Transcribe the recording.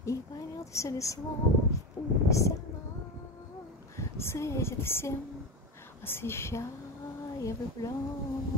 И поймет все без слов, пусть она светит всем, освещая влюбленных.